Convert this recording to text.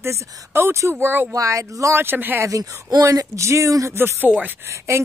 This O2 Worldwide launch I'm having on June the 4th. And